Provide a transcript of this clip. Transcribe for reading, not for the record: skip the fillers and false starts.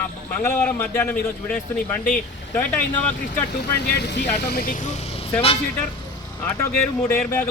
మంగళవారం మధ్యాహ్నం ఈరోజు విడేస్తున్న ఈ బండి Toyota Innova Crysta 2.8 G automatic, 7 seater, auto gear, 3 air.